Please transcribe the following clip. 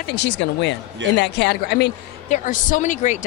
I think she's going to win in that category. I mean, there are so many great